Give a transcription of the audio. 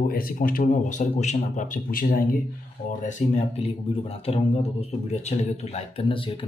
तो ऐसे कांस्टेबल में बहुत सारे क्वेश्चन आपसे पूछे जाएंगे और ऐसे ही मैं आपके लिए वीडियो बनाता रहूँगा। तो दोस्तों वीडियो अच्छा लगे तो लाइक करना, शेयर करना।